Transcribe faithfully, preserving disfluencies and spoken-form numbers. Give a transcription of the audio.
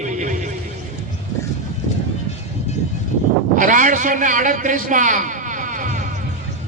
અઢારસો ને આડત્રીસ માં.